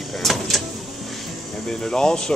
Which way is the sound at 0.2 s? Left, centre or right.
Centre.